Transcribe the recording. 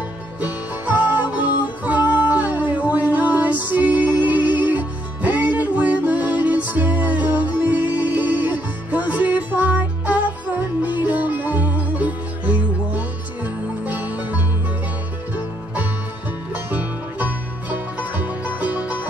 I won't cry when I see painted women instead of me. 'Cause if I ever need a man, he won't do.